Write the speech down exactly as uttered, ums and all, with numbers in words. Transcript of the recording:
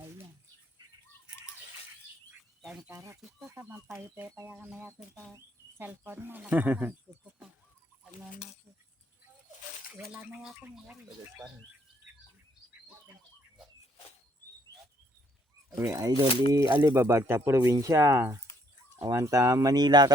Ayan. Kan karap ito, ta mampaypay na yata ta cellphone na, nakakay ko pa. Ano na ko. Wala na yata ng wala. Okay, idol, di Alibabag ta probinsya. Awan ta Manila.